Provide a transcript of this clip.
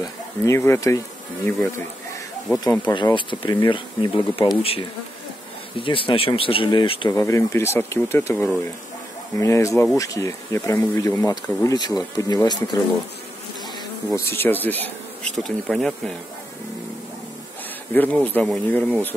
Ни в этой, ни в этой. Вот вам, пожалуйста, пример неблагополучия. Единственное, о чем сожалею, что во время пересадки вот этого роя у меня из ловушки, я прям увидел, матка вылетела, поднялась на крыло. Вот сейчас здесь что-то непонятное. Вернулась домой, не вернулась.